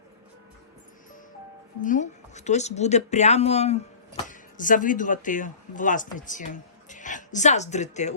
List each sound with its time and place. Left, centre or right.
1.8 s speech: left